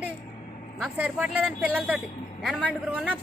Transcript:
మాకు సరిపోవట్లేదండి పిల్లలతోటి. ఎనమండుగురు ఉన్న.